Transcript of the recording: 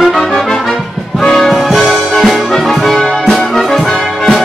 (no speech)